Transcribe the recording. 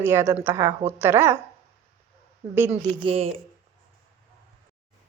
ಸರಿಯಾದಂತಹ ಉತ್ತರ ಬಿಂದಿಗೆ.